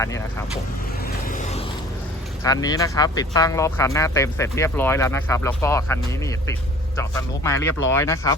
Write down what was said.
นี่นะครับผม คันนี้นะครับติดตั้งรอบคันหน้าเต็มเสร็จเรียบร้อยแล้วนะครับ แล้วก็คันนี้นี่ติดเจาะสลูปมาเรียบร้อยนะครับ